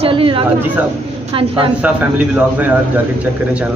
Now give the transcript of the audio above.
हाजी साहब। हाँ जी। हाजी साहब फैमिली व्लॉग में यार, जाके चेक करें चैनल।